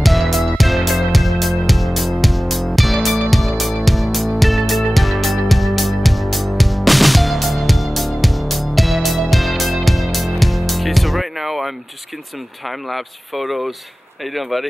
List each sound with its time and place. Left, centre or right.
0.0 s music: centre
12.6 s speech: centre